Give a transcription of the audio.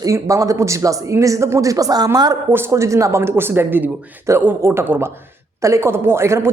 বাংলাতে 25 প্লাস, ইংরেজিতে 25 প্লাস। আমার কোর্স করে যদি না পাও, আমি তো কোর্সে ব্যাক দিয়ে দিব। তাহলে ওটা করবা। তাহলে কত এখানে?